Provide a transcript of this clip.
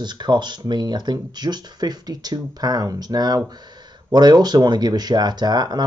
Has cost me, I think, just £52. Now, what I also want to give a shout out, and I